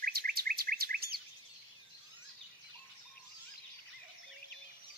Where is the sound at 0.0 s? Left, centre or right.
Right.